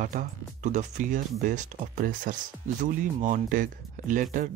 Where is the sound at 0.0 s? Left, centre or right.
Right.